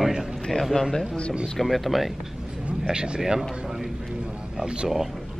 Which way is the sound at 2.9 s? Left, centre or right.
Centre.